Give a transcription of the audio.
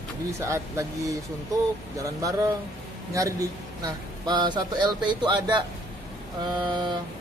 Jadi saat lagi suntuk jalan bareng nyari di, nah, satu LP itu ada.